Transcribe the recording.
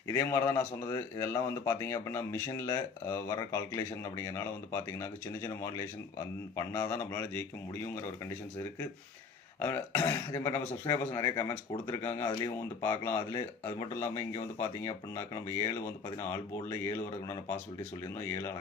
இதே மாதிரி தான் நான் சொன்னது. இதெல்லாம் வந்து பார்த்தீங்க அப்படின்னா மிஷினில் வர கால்குலேஷன் அப்படிங்கிறனால வந்து பார்த்தீங்கன்னா சின்ன சின்ன மாடுலேஷன் பண்ணால் தான் நம்மளால் ஜெயிக்க முடியுங்கிற ஒரு கண்டிஷன்ஸ் இருக்குது. அதே மாதிரி நம்ம சப்ஸ்கிரைபர்ஸ் நிறைய கமெண்ட்ஸ் கொடுத்துருக்காங்க, அதுலேயும் வந்து பார்க்கலாம். அதில் அது மட்டும் இல்லாமல் இங்கே வந்து பார்த்தீங்க அப்படின்னாக்கா நம்ம 7 வந்து பார்த்தீங்கன்னா ஆல் போர்டில் 7 வரதுக்குண்டான பாசிபிலிட்டி சொல்லியிருந்தோம். 7.